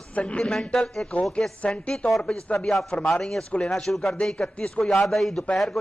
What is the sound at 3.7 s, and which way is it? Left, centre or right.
A man's voice, centre.